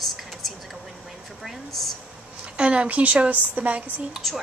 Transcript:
Kind of seems like a win-win for brands. And can you show us the magazine? Sure.